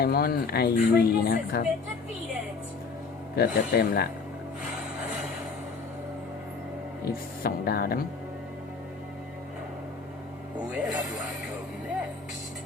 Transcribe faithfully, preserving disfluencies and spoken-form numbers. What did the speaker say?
มอนไอวีนะครับ Been defeated. เกือบจะเต็มละ อีกสองดาวได้มั้ง Where do I go next?